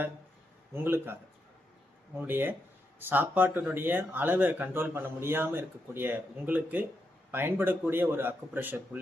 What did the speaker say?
உங்களுக்காக உங்களுடைய சாப்பாட்டினுடைய அளவை கண்ட்ரோல் பண்ண முடியாமல் இருக்கக்கூடிய உங்களுக்கு பயன்படக்கூடிய ஒரு அக்குப்ரெஷர் புள்ளி.